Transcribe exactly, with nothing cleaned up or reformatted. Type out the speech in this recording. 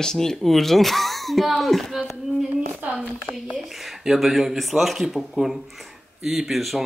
Ужин. Да, он не, не стал ничего есть. Я доел весь сладкий попкорн и перешел.